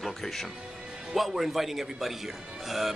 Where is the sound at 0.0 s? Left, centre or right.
Centre.